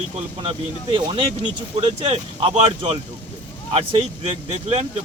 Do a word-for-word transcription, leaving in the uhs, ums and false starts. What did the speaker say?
পরিকল্পনা বিহীনতে অনেক নিচু করেছে, আবার জল ঢুকবে। আর সেই দেখ- দেখলেন যে।